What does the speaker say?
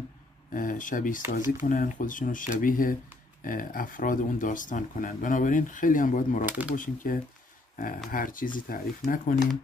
شبیه سازی کنن، خودشون رو شبیه افراد اون داستان کنن. بنابراین خیلی هم باید مراقب باشیم که هر چیزی تعریف نکنیم.